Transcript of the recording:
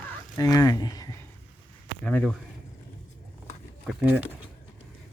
ง่ายๆเดี๋ยวให้ดู กดนี่